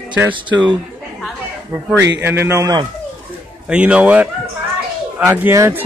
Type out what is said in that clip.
Test two for free and then no more. And you know what? I guarantee.